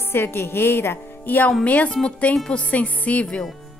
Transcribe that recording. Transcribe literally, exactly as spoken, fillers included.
Ser guerreira e ao mesmo tempo sensível.